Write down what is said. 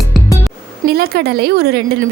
நிலக்கடலை ஒரு 2 நிமிஷம்.